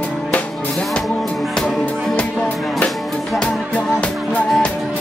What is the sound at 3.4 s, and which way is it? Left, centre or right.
Music, centre.